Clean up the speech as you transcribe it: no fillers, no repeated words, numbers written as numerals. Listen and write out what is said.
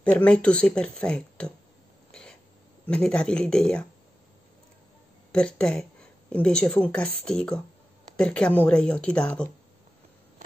Per me tu sei perfetto, me ne davi l'idea. Per te invece fu un castigo, perché amore io ti davo.